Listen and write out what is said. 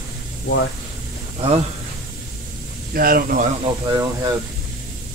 Why? Huh? Yeah, I don't know. I don't know if I don't have.